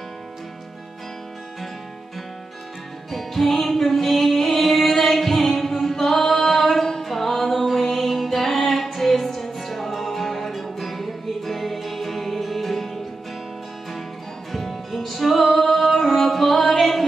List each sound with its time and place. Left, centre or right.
3.1 s music: centre
14.5 s music: centre